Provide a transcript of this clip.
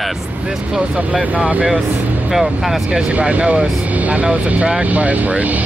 This close up letting off, it felt kind of sketchy, but I know it's a track, but